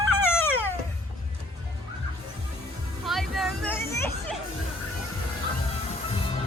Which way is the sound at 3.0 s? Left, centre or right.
Centre.